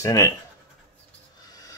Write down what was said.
In it.